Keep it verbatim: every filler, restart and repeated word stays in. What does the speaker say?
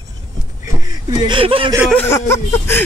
Reaction.